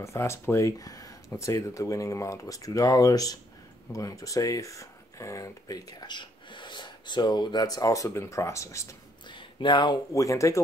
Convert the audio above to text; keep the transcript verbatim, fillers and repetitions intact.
Fast play. Let's say that the winning amount was two dollars. I'm going to save and pay cash. So that's also been processed. Now we can take a